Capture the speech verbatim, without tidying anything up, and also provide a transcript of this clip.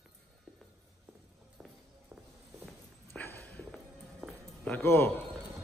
Paco.